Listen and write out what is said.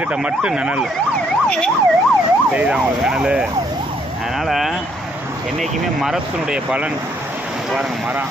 கிட்ட மட்டும் நிழல் தெரியுதா உங்களுக்கு நிழல்? அதனால் என்றைக்குமே மரத்தினுடைய பலன் பாருங்கள். மரம்.